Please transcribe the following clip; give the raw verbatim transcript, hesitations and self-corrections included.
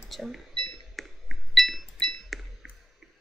Чё?